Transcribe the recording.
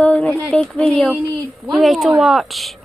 In a fake video. You need one You guys to more. watch.